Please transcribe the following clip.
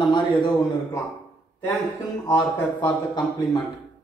மாதிரி ஏதோ ஒன்று இருக்கலாம். Thank him or her for the compliment.